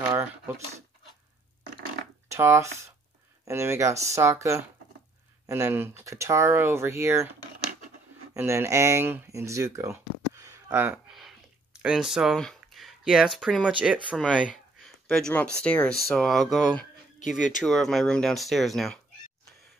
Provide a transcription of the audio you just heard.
Whoops. Toph, and then we got Sokka, and then Katara over here, and then Aang and Zuko. And so, yeah, that's pretty much it for my bedroom upstairs. So I'll go give you a tour of my room downstairs now.